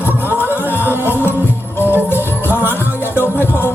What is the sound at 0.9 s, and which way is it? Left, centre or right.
Music, right.